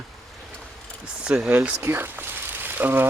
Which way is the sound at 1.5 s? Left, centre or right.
Right.